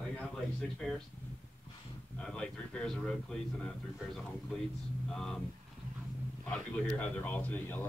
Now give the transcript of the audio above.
I think I have like 6 pairs. I have like 3 pairs of road cleats and I have 3 pairs of home cleats. A lot of people here have their alternate yellow.